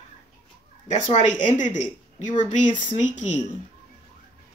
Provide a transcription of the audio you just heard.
That's why they ended it. You were being sneaky.